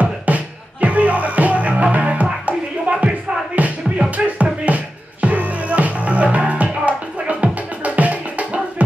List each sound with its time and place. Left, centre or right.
0.0 s music: right